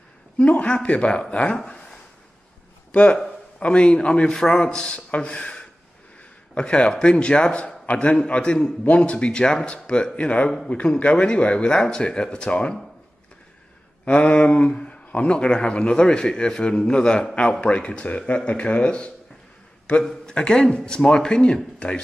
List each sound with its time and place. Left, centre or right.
0.4 s a man's voice: left
1.7 s a sound: centre
2.9 s a man's voice: left
14.0 s a sound: left
15.0 s a man's voice: left
20.0 s a man's voice: centre